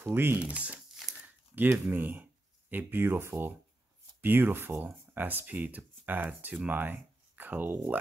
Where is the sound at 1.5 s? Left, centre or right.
Right.